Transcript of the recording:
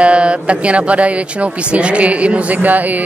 Tak mě napadají většinou písničky, i muzika, i